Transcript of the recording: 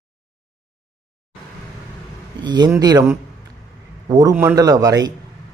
எந்திரம் ஒரு மண்டல வரை.